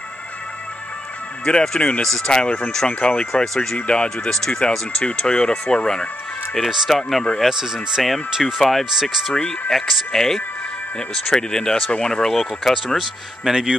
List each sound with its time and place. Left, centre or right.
1.4 s speech: centre
2.9 s speech: left
6.9 s speech: centre
7.4 s speech: centre
8.0 s speech: centre
9.3 s speech: centre
12.7 s speech: centre